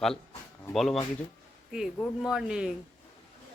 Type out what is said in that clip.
সকাল। বলো মা কিছু। কি, গুড মর্নিং।